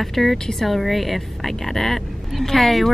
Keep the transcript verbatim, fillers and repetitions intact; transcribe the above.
After to celebrate if I get it. Okay, we're